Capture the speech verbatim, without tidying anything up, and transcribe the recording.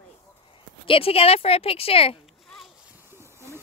Get together for a picture.